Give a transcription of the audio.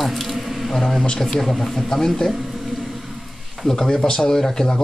Ahora vemos que cierra perfectamente. Lo que había pasado era que la